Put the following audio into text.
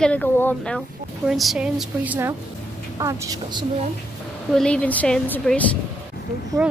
Gonna go on now. We're in Sainsbury's now. I've just got some of them. We're leaving Sainsbury's. We're on.